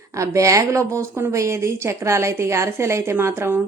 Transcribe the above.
ఆ బ్యాగులో పోసుకుని పోయేది చక్రాలు అయితే. ఇక అరిసెలు అయితే మాత్రం.